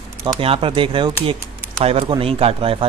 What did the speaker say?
तो आप यहाँ पर देख रहे हो कि एक फाइबर को नहीं काट रहा है।